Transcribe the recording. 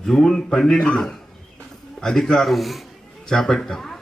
June 12న అధికారం చేపట్టాం.